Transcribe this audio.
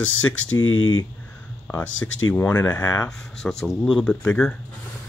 Is 61 and a half, so it's a little bit bigger.